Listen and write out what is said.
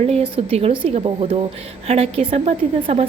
ಒಳ್ಳೆಯ ಸುದ್ದಿಗಳು ಸಿಗಬಹುದು. ಹಣಕ್ಕೆ ಸಂಬಂಧಿಸಿದ ಸಮಸ್ಯೆ.